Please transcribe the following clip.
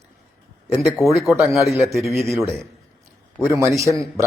എന്റെ കോഴിക്കോട്ട് അങ്ങാടിയിലെ തെരുവീതിയിലൂടെ ഒരു മനുഷ്യൻ.